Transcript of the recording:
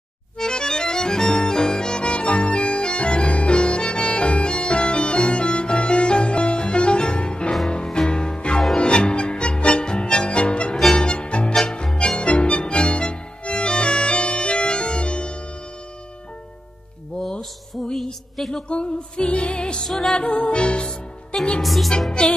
Vos fuiste, lo confieso, la luz de mi existencia.